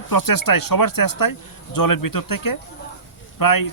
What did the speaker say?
প্রচেষ্টায়, সবার চেষ্টায় জলের ভিতর থেকে প্রায়।